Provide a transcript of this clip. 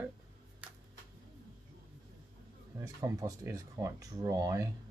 This compost is quite dry.